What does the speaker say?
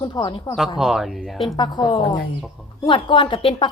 คุณพ่อในความฝัน ปลาคอนี่แหละ เป็นปลาคอ ปลาคอใหญ่ ปลาคอ งวดก่อนก็เป็นปลา